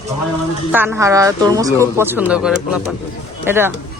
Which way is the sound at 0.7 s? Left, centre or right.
Centre.